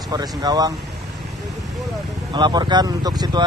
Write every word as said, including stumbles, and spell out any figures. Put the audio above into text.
Polres Singkawang melaporkan untuk situasi.